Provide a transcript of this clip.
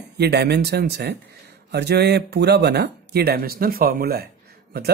ये डायमेंशंस हैं, और जो ये पूरा बना ये डायमेंशनल फॉर्मूला है। मतलब।